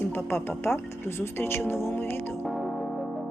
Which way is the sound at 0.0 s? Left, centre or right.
Left.